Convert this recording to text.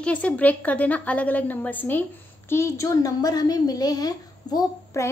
इसे ब्रेक कर देना अलग अलग नंबर्स में कि जो नंबर हमें मिले हैं वो प्राइम।